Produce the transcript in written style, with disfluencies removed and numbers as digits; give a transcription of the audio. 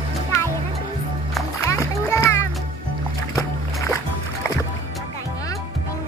Nanti airnya bisa tenggelam. Makanya main.